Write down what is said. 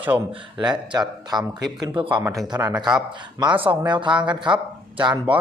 ชม และจัดทำคลิปขึ้นเพื่อความบันเทิงเท่านั้นนะครับ มาส่องแนวทางกันครับจานบอส